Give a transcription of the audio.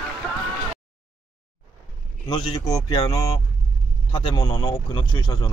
野尻港ピアの建物の奥の駐車場。